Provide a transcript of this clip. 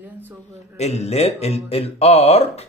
ال arc.